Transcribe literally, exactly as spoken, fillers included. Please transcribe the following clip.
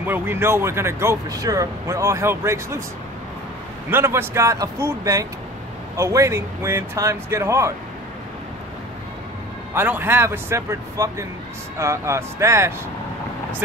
Where we know we're gonna go for sure when all hell breaks loose. None of us got a food bank awaiting when times get hard. I don't have a separate fucking uh, uh, stash.